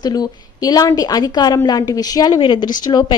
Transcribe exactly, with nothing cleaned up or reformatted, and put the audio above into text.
ఇలాంటి అధికారం లాంటి విషయాలు వీరి దృష్టిలో.